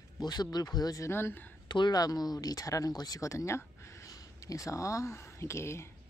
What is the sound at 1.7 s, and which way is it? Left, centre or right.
Speech, left.